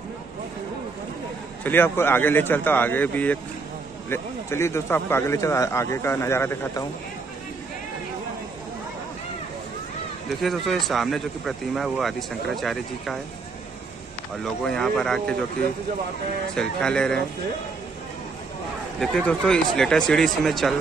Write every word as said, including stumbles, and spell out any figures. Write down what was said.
चलिए आपको आगे ले चलता हूँ, आगे भी एक चलिए दोस्तों आपको आगे ले चलता, आगे का नज़ारा दिखाता हूँ। देखिए दोस्तों ये सामने जो कि प्रतिमा है वो आदि शंकराचार्य जी का है और लोगों यहाँ पर आके जो कि सेल्फियाँ ले रहे हैं। देखिए दोस्तों इस लेटर सीढ़ी इसी में चल।